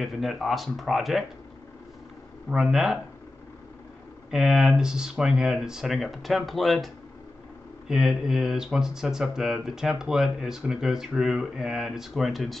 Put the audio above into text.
Init Awesome project. Run that. And this is going ahead and it's setting up a template. It is, once it sets up the template, it's going to go through and it's going to